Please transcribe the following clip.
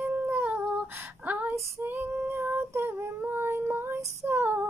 Now I sing out and remind myself.